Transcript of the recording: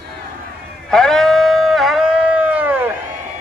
Hare Hare.